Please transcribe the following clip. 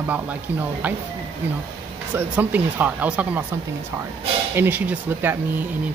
About like, you know, life, you know, so something is hard. I was talking about something is hard. And then she just looked at me and then